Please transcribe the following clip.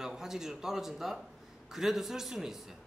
화질이 좀 떨어진다? 그래도 쓸 수는 있어요.